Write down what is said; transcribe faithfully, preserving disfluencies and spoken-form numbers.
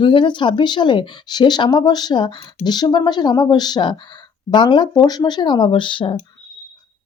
দুই হাজার ছাব্বিশ সালের শেষ অমাবস্যা ডিসেম্বর মাসের অমাবস্যা, বাংলা পৌষ মাসের অমাবস্যা।